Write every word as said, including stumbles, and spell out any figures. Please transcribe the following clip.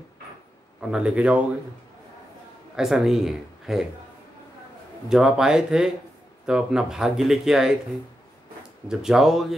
और ना लेके जाओगे, ऐसा नहीं है। है जब आप आए थे तो अपना भाग्य लेके आए थे, जब जाओगे।